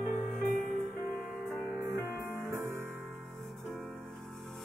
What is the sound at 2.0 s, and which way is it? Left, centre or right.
Music, right.